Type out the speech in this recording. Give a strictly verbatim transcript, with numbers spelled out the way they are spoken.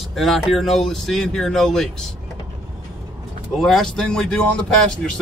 And I hear no, see and hear no leaks. The last thing we do on the passenger side.